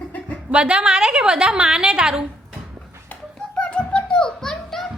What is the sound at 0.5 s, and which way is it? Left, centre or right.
A woman's voice, centre.